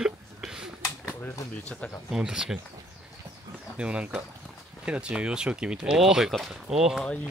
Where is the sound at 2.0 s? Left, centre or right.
Centre.